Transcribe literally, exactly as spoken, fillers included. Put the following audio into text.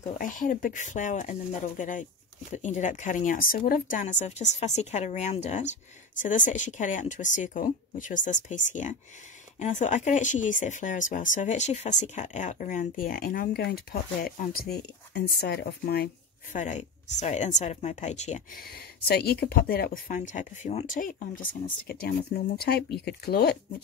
I had a big flower in the middle that I ended up cutting out. So what I've done is I've just fussy cut around it. So this actually cut out into a circle, which was this piece here. And I thought I could actually use that flower as well. So I've actually fussy cut out around there, and I'm going to pop that onto the inside of my photo, sorry, inside of my page here. So you could pop that up with foam tape if you want to. I'm just gonna stick it down with normal tape. You could glue it, which